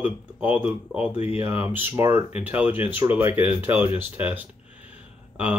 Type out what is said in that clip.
All the smart, intelligent, sort of like an intelligence test.